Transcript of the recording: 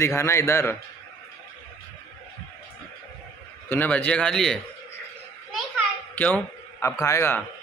दिखाना इधर। तूने भजिया खा लिए? नहीं खाए। क्यों? अब खाएगा?